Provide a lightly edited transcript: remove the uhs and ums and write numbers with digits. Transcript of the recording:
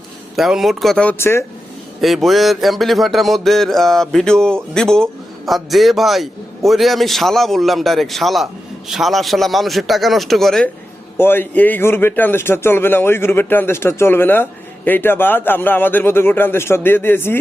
তো এখন মোট কথা হচ্ছে এই বইয়ের অ্যাম্পলিফায়ারটার মধ্যে ভিডিও দিব। আর যে ভাই ওই রে আমি শালা বললাম, ডাইরেক্ট শালা শালা শালা মানুষের টাকা নষ্ট করে, ওই এই গ্রুপের ট্রানজিস্টার চলবে না, ওই গ্রুপের ট্রানজিস্টার চলবে না, এইটা বাদ, আমরা আমাদের মধ্যে কোনো ট্রানজিস্টার দিয়ে দিয়েছি।